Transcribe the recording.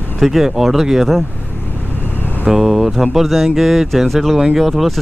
ठीक है, ऑर्डर किया था। तो थम्पर जाएंगे, चैन सेट लगवाएंगे और थोड़ा।